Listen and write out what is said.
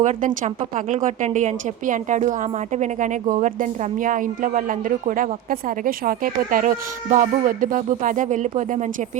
గోవర్ధన్ చంప పగలగొట్టండి అని చెప్పి అంటాడు. ఆ మాట వినగానే గోవర్ధన్, రమ్య, ఇంట్లో వాళ్ళందరూ కూడా ఒక్కసారిగా షాక్ అయిపోతారు. బాబు వద్దు బాబు, పద వెళ్ళిపోదాం అని చెప్పి.